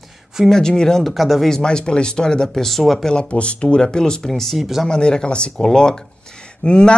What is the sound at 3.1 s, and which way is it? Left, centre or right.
Speech, left.